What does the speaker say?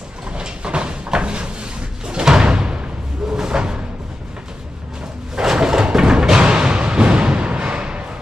(no speech)